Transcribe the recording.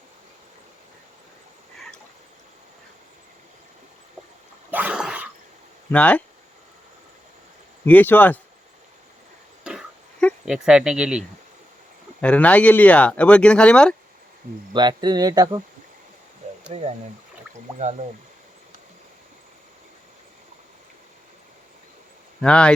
नाही, घे श्वास. एक साईडने गेली. अरे नाही गेली या. ए बघ, किती खाली मार. बॅटरी नाही टाकू. बॅटरी काय नाही, कोणी घालवली. हा.